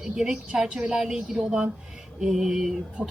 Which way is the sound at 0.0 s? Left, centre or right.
Centre.